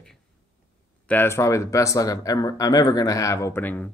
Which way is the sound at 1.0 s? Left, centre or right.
Centre.